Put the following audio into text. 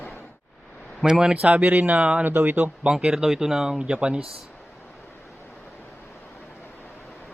May mga nagsabi rin na ano daw ito, bunker daw ito ng Japanese.